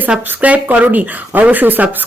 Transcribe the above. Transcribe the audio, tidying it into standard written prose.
Subscribe করোনি, অবশ্যই।